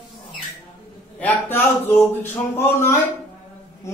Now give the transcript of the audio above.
একটাও যৌগিক সংখ্যাও নয়।